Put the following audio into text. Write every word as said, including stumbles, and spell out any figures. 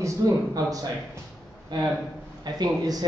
Is doing outside. Um, I think it's.